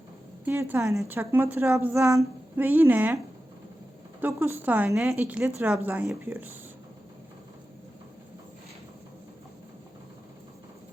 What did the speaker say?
Bir tane çakma trabzan ve yine 9 tane ikili trabzan yapıyoruz.